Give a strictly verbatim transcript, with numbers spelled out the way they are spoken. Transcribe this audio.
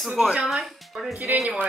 すごい。じゃない？綺麗に割れ。